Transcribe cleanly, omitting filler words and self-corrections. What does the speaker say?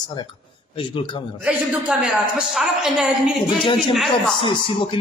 السرقة، غيجبدوا الكاميرا. غيجبدوا الكاميرات باش تعرف ان هذا الملف ديالي فيه المعرفة. السي الوكيل.